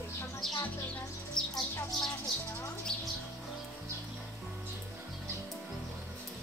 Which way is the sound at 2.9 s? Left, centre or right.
Right.